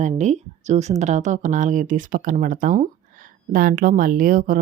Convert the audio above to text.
అండి. చూసిన తర్వాత ఒక 4, 5 తీసి పక్కన పెడతాము. దాంట్లో మళ్ళీ ఒక